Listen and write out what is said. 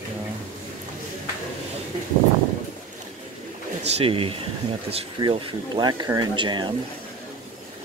Let's see, I got this real fruit blackcurrant jam.